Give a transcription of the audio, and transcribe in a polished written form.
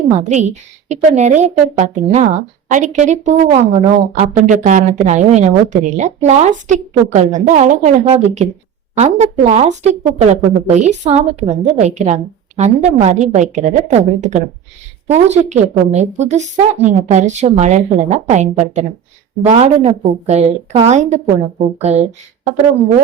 மாதிரி இப்ப நிறைய பேர் பாத்தீங்கன்னா அடிக்கடி பூ வாங்கணும் அப்படின்ற காரணத்தினாலயோ என்னவோ தெரியல, பிளாஸ்டிக் பூக்கள் வந்து அழகழகா விற்கிது. அந்த பிளாஸ்டிக் பூக்களை கொண்டு போய் சாமிக்கு வந்து வைக்கிறாங்க. அந்த மாதிரி வைக்கிறத தவிர்த்துக்கணும். பூஜைக்கு எப்பவுமே புதுசா நீங்க பறிச்ச மலர்களை தான் பயன்படுத்தணும். வாடின பூக்கள், காய்ந்து போன பூக்கள், அப்புறம்.